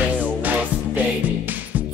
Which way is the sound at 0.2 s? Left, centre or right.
Right.